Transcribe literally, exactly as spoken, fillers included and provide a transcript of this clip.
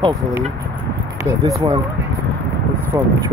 Hopefully. Yeah, this one is from.